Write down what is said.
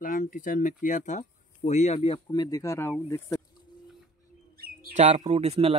Plantation में किया था, वही अभी आपको मैं दिखा रहा हूँ। देख सकते 4 फ्रूट इसमें।